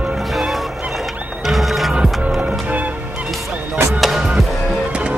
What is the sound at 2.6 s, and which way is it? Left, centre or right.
Music, right.